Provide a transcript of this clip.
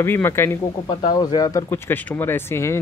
अभी मैकेनिकों को पता हो, ज़्यादातर कुछ कस्टमर ऐसे हैं।